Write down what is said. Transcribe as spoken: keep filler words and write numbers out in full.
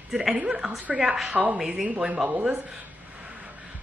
Did anyone else forget how amazing blowing bubbles is?